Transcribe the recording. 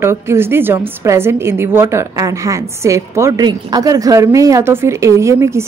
Kills the germs present in the water and hence safe for drinking. अगर घर में या तो फिर एरिया में किसी